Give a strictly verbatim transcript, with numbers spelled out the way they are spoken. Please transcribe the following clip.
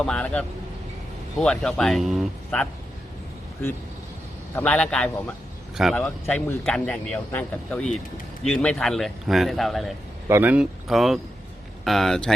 มาแล้วก็ พรวดเข้าไป อืม ซัด คือ ทำร้ายร่างกายผมอะ ครับ เราก็ใช้มือกันอย่างเดียวนั่งกับเก้าอี้ยืนไม่ทันเลย ฮะ ไม่ได้ทำอะไรเลย ตอนนั้นเขา อ่าใช้